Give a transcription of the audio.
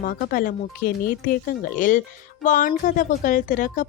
பல முக்கிய நீர்த்தேக்கங்களில் வான்கதவுகள் திறக்க.